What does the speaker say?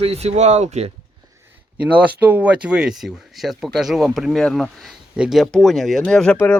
Сівалки і налаштовувати висів. Зараз покажу вам примерно, як я поняв. Ну, я вже.